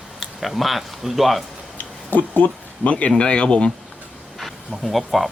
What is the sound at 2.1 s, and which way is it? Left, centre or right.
Speech, left.